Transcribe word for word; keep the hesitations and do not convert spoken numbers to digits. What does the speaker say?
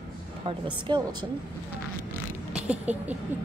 Part of a skeleton.